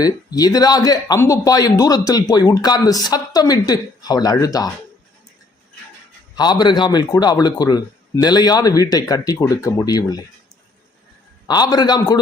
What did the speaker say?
எதிராக அம்பு பாயும் தூரத்தில் போய் உட்கார்ந்து சத்தமிட்டு அவள் அழுதாள். ஆபிரகாமில் கூட அவளுக்கு ஒரு நிலையான வீட்டை கட்டி கொடுக்க முடியவில்லை. ஆபிரகாம்.